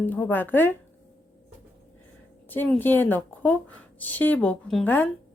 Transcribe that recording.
호박을 찜기에 넣고 15분간.